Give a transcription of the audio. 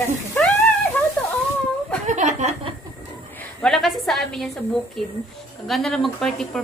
Hi! How to all! Wala kasi sa amin yan sa bukid. Kaganda na mag-party.